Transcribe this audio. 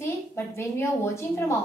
But when we are watching from